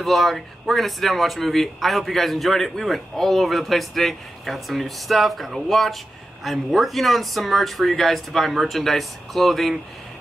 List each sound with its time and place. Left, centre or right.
0.0 s speech: centre